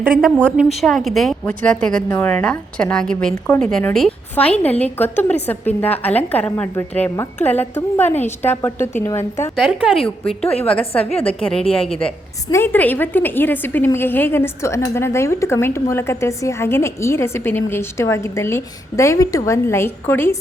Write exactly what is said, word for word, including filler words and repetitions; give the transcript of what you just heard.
ಎರಡರಿಂದ ಮೂರು ನಿಮಿಷ ಆಗಿದೆ. ಮುಚ್ಚಳ ತೆಗೆದು ನೋಡೋಣ. ಚೆನ್ನಾಗಿ ಬೆಂದ್ಕೊಂಡಿದೆ ನೋಡಿ. ಫೈನಲಿ ಕೊತ್ತಂಬರಿ ಸೊಪ್ಪಿಂದ ಅಲಂಕಾರ ಮಾಡಿಬಿಟ್ರೆ ಮಕ್ಕಳೆಲ್ಲ ತುಂಬಾನೇ ಇಷ್ಟಪಟ್ಟು ತಿನ್ನುವಂತ ತರಕಾರಿ ಉಪ್ಪಿಟ್ಟು ಇವಾಗ ಸವಿಯೋದಕ್ಕೆ ರೆಡಿಯಾಗಿದೆ. ಸ್ನೇಹಿತರೆ, ಇವತ್ತಿನ ಈ ರೆಸಿಪಿ ನಿಮಗೆ ಹೇಗನ್ನಿಸ್ತು ಅನ್ನೋದನ್ನು ದಯವಿಟ್ಟು ಕಮೆಂಟ್ ಮೂಲಕ ತಿಳಿಸಿ. ಹಾಗೆಯೇ ಈ ರೆಸಿಪಿ ನಿಮಗೆ ಇಷ್ಟವಾಗಿದ್ದಲ್ಲಿ ದಯವಿಟ್ಟು ಒಂದು ಲೈಕ್ ಕೊಡಿ.